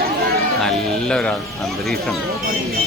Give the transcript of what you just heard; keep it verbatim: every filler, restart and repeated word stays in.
നല്ലൊരു അന്തരീക്ഷമുണ്ട്.